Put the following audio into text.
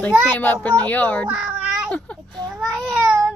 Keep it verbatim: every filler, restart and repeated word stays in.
They came up in the yard.